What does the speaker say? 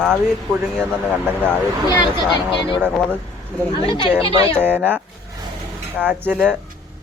ആവിയിൽ പുഴുങ്ങിയെന്ന് തന്നെ കണ്ടെങ്കിൽ ആവിയിൽ പുഴുങ്ങിയ സാധനങ്ങളാണ് ഇവിടെ ഉള്ളത്. ചീനി, ചേമ്പ്, ചേന, കാച്ചിൽ.